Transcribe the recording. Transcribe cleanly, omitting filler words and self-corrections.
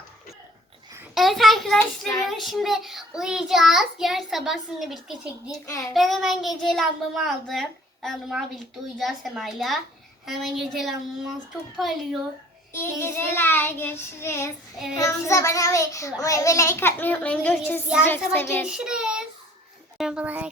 Evet arkadaşlarım, şimdi uyuyacağız. Yarın sabah sizinle birlikte çekeceğiz. Evet. Ben hemen gece lambamı aldım. Lambamı birlikte uyuyacağız Sema'yla. Hemen gece lambamı aldım. Çok parlıyor. İyi geceler. Görüşürüz. Evet. Kanalımıza abone olmayı ve like atmayı unutmayın. Görüşürüz. Sizi çok Yarın sabah seviyoruz. görüşürüz. Merhabalar.